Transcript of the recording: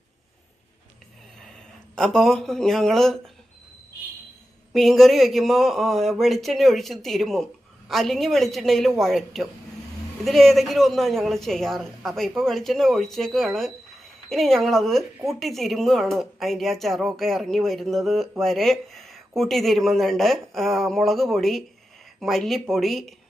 അപ്പോൾ ഞങ്ങൾ മീൻകറി വയ്ക്കുമ്പോൾ വെളിച്ചെണ്ണ ഒഴിച്ച് തിരുമ്മും, അല്ലെങ്കിൽ വെളിച്ചെണ്ണയിൽ വഴറ്റും. ഇതിലേതെങ്കിലും ഒന്നാണ് ഞങ്ങൾ ചെയ്യാറ്. അപ്പോൾ ഇപ്പോൾ വെളിച്ചെണ്ണ ഒഴിച്ചേക്കാണ്. ഇനി ഞങ്ങളത് കൂട്ടി തിരുമ്മുകയാണ്. അതിന്റെ ആ ചറമൊക്കെ ഇറങ്ങി വരുന്നത് വരെ കൂട്ടി തിരുമുന്നുണ്ട്. മുളക് പൊടി, മല്ലിപ്പൊടി.